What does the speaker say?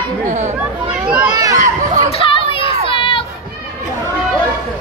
Vertrouw in jezelf!